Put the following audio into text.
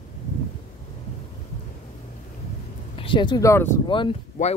She had two daughters, one white.